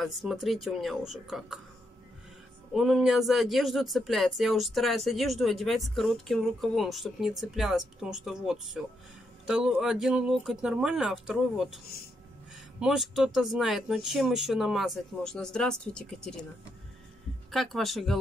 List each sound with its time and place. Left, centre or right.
0.0 s speech: centre
2.7 s speech: centre
12.8 s speech: centre
17.5 s speech: centre